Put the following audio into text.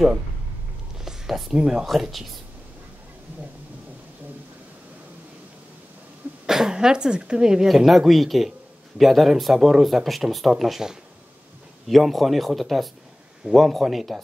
جان، تصمیم آخر چیست؟ هر چیزی که تو می‌گی بیادر. که نگویی که بیادرم صبا روز در پشت مستاد نشد. یام خانه خودت است وام خانه است.